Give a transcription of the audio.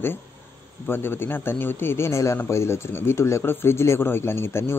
இப்போ வந்து பார்த்திங்கன்னா தண்ணி ஊற்றி இதே நிழலான பகுதியில் வச்சுருங்க. வீட்டுள்ளே கூட ஃப்ரிட்ஜ்லேயே கூட வைக்கலாம். நீங்கள் தண்ணி.